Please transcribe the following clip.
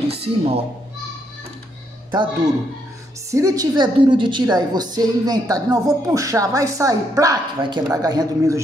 De cima, ó, tá duro. Se ele tiver duro de tirar e você inventar de não, vou puxar, vai sair, plaque, vai quebrar a garrinha do mesmo.